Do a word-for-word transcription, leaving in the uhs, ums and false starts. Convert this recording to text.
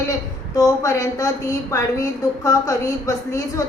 तोपर्यंत ती पाडवी दुःख करीत बसलीच होती.